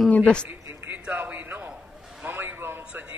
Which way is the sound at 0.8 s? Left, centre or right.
Right.